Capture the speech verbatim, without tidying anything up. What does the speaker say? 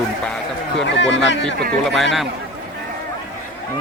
ลุ่นปลาครับเขื่อนอุบลรัตน์ปิดประตูระบายน้ำ